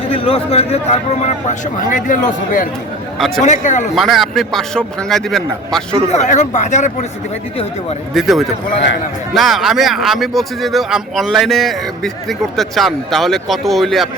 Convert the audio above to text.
যদি লস করে দিয়ে তারপর মানে 500 ভাঙাই দিলে লস হবে আর কি। আচ্ছা, অনেক টাকা লস। মানে আপনি 500 ভাঙায় দিবেন না, 500-র উপরে। এখন বাজারে পরিস্থিতি ভাই, দিতে হইতে পারে। দিতে হইতে পারে। বলা যাবে না ভাই। না, আমি বলছি যে অনলাইনে বিক্রি করতে চান তাহলে কত হইলে আপনি?